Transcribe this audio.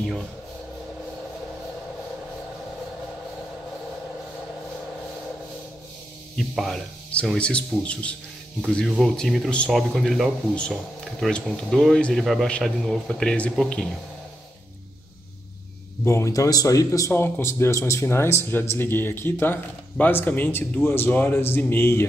Ó. E para. São esses pulsos. Inclusive o voltímetro sobe quando ele dá o pulso, ó. 14.2, ele vai baixar de novo para 13 e pouquinho. Bom, então é isso aí, pessoal. Considerações finais. Já desliguei aqui, tá? Basicamente 2 horas e meia.